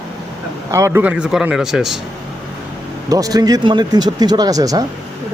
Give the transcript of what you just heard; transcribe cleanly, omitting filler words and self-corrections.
আবার দোকান কিছু করার নেই, এটা শেষ। 10 রিঙ্গিত মানে 300 টাকা শেষ। হ্যাঁ।